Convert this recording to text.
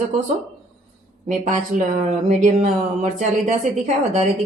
શકો છો. મેં 5 મીડિયમ મરચાં લીધા છે તીખા, વધારે.